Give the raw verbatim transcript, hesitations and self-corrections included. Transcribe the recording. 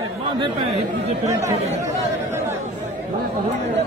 बांधे पे।